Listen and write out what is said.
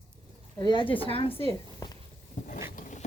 હવે આજે છાણ છે.